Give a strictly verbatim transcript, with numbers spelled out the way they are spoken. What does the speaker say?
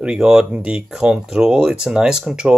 Regarding the control, it's a nice control.